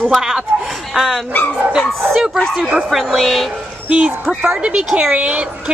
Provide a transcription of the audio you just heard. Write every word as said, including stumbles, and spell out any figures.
Lap. Um, he's been super, super friendly. He's preferred to be carried.